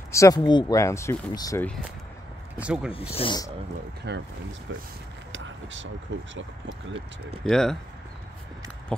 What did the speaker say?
Let's have a walk round, see what we see. It's all going to be similar, like the caravans, but that looks so cool. It's like apocalyptic. Yeah.